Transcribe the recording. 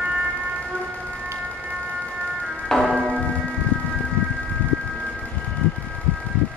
(no speech)